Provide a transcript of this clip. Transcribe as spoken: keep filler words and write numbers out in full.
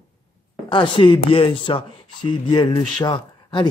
Ah, c'est bien ça, c'est bien le chat. Allez.